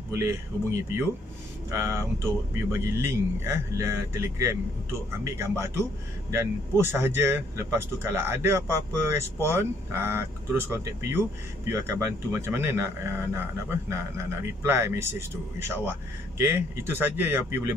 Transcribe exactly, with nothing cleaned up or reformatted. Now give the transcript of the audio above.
Boleh hubungi P U uh, untuk P U bagi link eh, Telegram untuk ambil gambar tu dan post sahaja. Lepas tu kalau ada apa-apa respon, uh, terus contact P U. P U akan bantu macam mana nak uh, nak, nak apa nak, nak, nak reply message tu, insya-Allah. Okey, itu saja yang P U boleh.